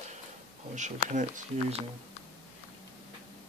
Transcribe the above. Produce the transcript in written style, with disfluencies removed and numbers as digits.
I shall connect using.